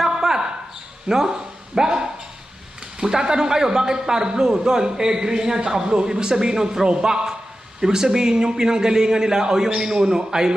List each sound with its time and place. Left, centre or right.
0.0 s basketball bounce: centre
1.0 s a man's voice: centre